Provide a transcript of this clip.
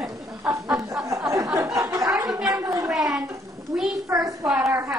I remember when we first bought our house.